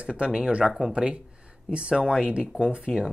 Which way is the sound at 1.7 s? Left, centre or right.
Right.